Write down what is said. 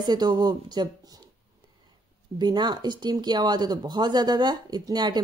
ऐसे तो वो जब बिना स्टीम किया हुआ था तो बहुत ज़्यादा था, इतने आटे।